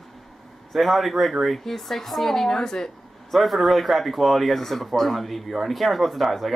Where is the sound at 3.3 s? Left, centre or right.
Centre.